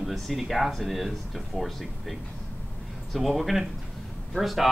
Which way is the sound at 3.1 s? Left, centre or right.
Centre.